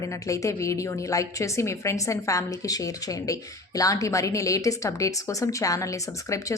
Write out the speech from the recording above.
పడినట్లయితే వీడియోని లైక్ చేసి మీ friends and ఫ్యామిలీకి షేర్ చేయండి. ఇలాంటి మరిన్ని లేటెస్ట్ అప్డేట్స్ కోసం ఛానల్ని సబ్స్క్రైబ్.